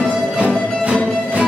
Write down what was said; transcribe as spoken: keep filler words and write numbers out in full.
(no speech)